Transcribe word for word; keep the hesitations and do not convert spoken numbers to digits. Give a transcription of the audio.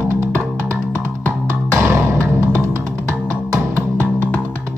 (no speech)